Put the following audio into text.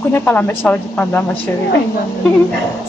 Connais pas la mère Charlotte Dipanda, ma chérie.